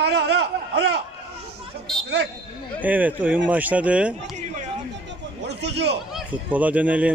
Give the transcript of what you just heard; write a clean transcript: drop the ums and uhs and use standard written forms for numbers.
Ara ara ara. Evet, oyun başladı. Futbola dönelim.